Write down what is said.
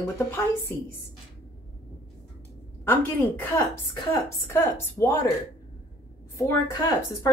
With the Pisces. I'm getting cups, cups, cups, water. 4 cups. This person.